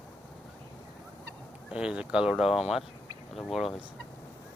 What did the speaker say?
এই যে কালোটাও আমার, এটা বড় হয়েছে।